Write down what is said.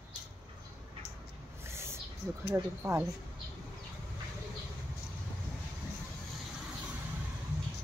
ꯑꯗꯨ ꯈꯔ ꯑꯗꯨꯝ ꯄꯥꯜꯂꯦ꯫